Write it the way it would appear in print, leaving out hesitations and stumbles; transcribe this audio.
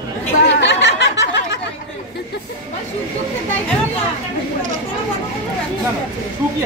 সুখী।